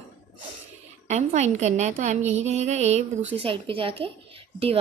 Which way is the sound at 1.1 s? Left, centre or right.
Right.